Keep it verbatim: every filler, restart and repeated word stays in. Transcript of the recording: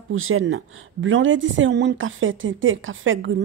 Pou jèn nan. Blondedy se yon moun k ap fè tenten, k ap fè grimas.